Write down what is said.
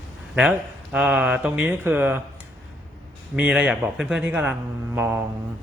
แล้วตรงนี้คือ มีอะไรอยากบอกเพื่อนๆที่กำลังมอง